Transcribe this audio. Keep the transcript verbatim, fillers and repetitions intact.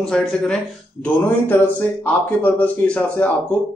Side से करें, दोनों ही तरफ से आपके पर्पस के हिसाब से आपको।